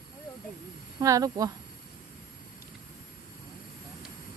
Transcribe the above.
Nqa rau kuv.